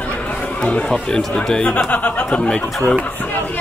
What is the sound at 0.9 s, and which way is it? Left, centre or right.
Speech, centre.